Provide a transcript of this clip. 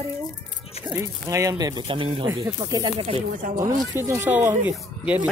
Di, ngayon bebe, kaming gabi. Pakita ka sa imong asawa. Ano mo yung sawa? Gabi.